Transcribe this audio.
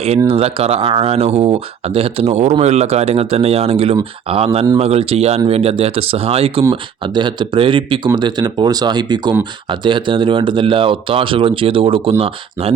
In ദക്കറ അആനഹു, അദ്ദേഹത്തിന് ഓർമ്മയുള്ള കാര്യങ്ങൾ തന്നെയാണെങ്കിലും ആ നന്മകൾ ചെയ്യാൻ വേണ്ടി അദ്ദേഹത്തെ സഹായിക്കും, അദ്ദേഹത്തെ പ്രേരിപ്പിക്കും, അദ്ദേഹത്തിനെ പ്രോത്സാഹിപ്പിക്കും, അദ്ദേഹത്തിന് അതിന് വേണ്ടുന്ന എല്ലാ ഒത്താശകളും ചെയ്തു കൊടുക്കുന്ന.